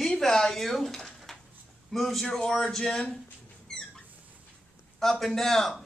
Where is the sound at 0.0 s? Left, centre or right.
Centre.